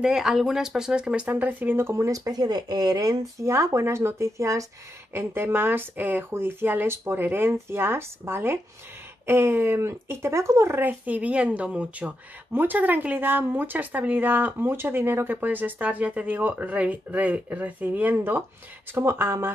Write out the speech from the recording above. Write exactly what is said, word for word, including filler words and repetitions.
De algunas personas que me están recibiendo como una especie de herencia, buenas noticias en temas eh, judiciales por herencias, ¿vale? Eh, y te veo como recibiendo mucho, mucha tranquilidad, mucha estabilidad, mucho dinero que puedes estar, ya te digo, re, re, recibiendo. Es como